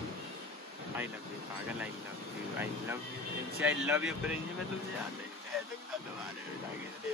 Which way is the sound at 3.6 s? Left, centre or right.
Centre.